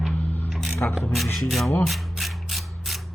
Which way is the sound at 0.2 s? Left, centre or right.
Left.